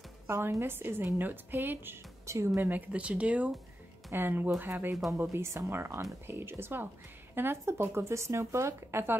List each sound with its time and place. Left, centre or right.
0.3 s a woman's voice: right
2.2 s speech: right
2.9 s speech: right
4.1 s a woman's voice: right
5.3 s a woman's voice: right